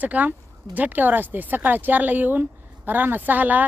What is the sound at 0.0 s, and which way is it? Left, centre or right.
Speech, right.